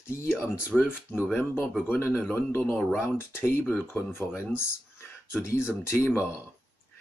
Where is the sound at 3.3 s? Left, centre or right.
Left.